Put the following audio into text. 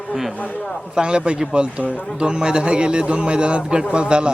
चांगल्यापैकी पळतोय. दोन मैदानं गेले, दोन मैदानात गटपास झाला.